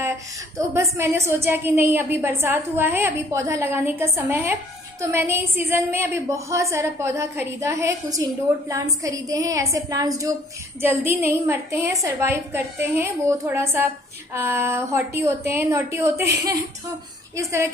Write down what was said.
है। तो बस मैंने सोचा कि नहीं, अभी बरसात हुआ है, अभी पौधा लगाने का समय है। तो मैंने इस सीज़न में अभी बहुत सारा पौधा खरीदा है, कुछ इंडोर प्लांट्स खरीदे हैं, ऐसे प्लांट्स जो जल्दी नहीं मरते हैं, सर्वाइव करते हैं, वो थोड़ा सा हॉटी होते हैं, नॉटी होते हैं, तो इस तरह।